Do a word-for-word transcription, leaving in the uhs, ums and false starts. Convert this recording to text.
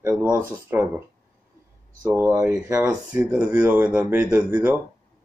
and one subscriber. So I haven't seen that video and I made that video.